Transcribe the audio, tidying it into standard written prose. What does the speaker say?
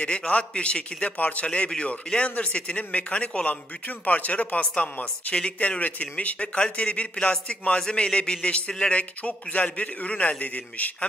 Rahat bir şekilde parçalayabiliyor. Blender setinin mekanik olan bütün parçaları paslanmaz. Çelikten üretilmiş ve kaliteli bir plastik malzeme ile birleştirilerek çok güzel bir ürün elde edilmiş.